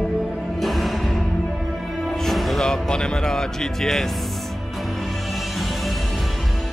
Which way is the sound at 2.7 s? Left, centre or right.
Centre.